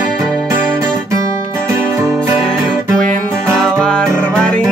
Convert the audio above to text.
Se dio cuenta Barbarita.